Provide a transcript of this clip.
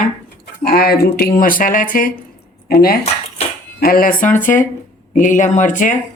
આ રૂટિંગ મસાલા છે અને આ લસણ છે, લીલા મરચાં.